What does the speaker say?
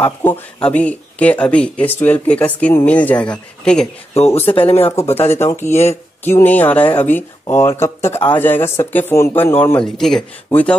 आपको अभी के अभी S12K का स्किन मिल जाएगा, ठीक है। तो उससे पहले मैं आपको बता देता हूँ कि ये क्यों नहीं आ रहा है अभी और कब तक आ जाएगा सबके फ़ोन पर नॉर्मली, ठीक है। विदाउट।